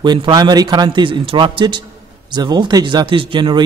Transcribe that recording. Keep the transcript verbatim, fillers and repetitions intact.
When primary current is interrupted, the voltage that is generated.